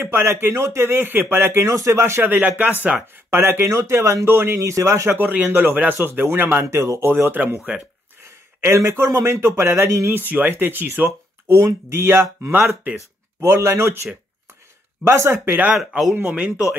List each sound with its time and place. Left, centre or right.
0.0 s speech: right
2.2 s speech: right
3.3 s speech: right
4.6 s speech: right
5.1 s speech: right
6.6 s speech: right
7.1 s speech: right
7.5 s speech: centre
8.6 s speech: right
10.1 s speech: right
11.9 s speech: right
15.0 s speech: right
16.3 s speech: right